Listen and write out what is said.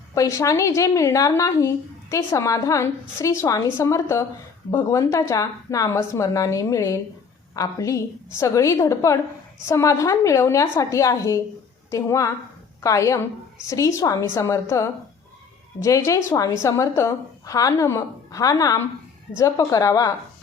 पैशाने जे मिळणार नाही ते समाधान श्री स्वामी समर्थ भगवंताच्या नामस्मरणाने मिळेल. आपली सगळी धडपड समाधान मिळवण्यासाठी आहे. तेव्हा कायम श्री स्वामी समर्थ, जय जय स्वामी समर्थ हा नाम जप करावा.